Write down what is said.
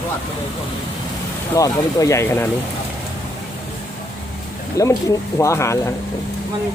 รอดไปเลยพวกนี้ รอดเพราะมันตัวใหญ่ขนาดนี้ แล้วมันกินหัวอาหารเหรอฮะ มัน